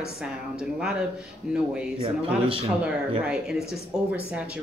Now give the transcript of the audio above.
Sound and a lot of noise and a lot of color, right? And it's just oversaturated.